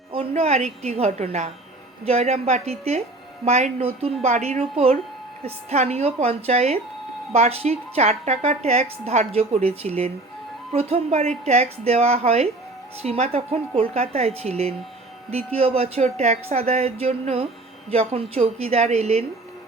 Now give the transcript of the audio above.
অন্য আরেকটি ঘটনা, জয়রামবাটিতে মায়ের নতুন বাড়ির ওপর স্থানীয় পঞ্চায়েত বার্ষিক 4 টাকা ট্যাক্স ধার্য করেছিলেন। প্রথমবারে ট্যাক্স দেওয়া হয়, শ্রীমা তখন কলকাতায় ছিলেন। দ্বিতীয় বছর ট্যাক্স আদায়ের জন্য যখন চৌকিদার এলেন,